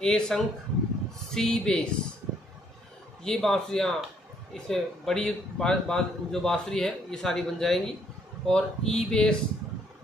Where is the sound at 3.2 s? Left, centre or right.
Centre.